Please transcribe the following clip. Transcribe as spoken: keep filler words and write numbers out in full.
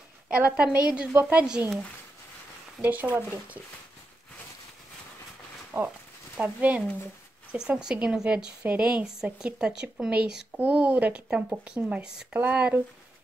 Ela tá meio desbotadinha. Deixa eu abrir aqui. Ó, tá vendo? Vocês estão conseguindo ver a diferença? Aqui tá tipo meio escuro, aqui tá um pouquinho mais claro.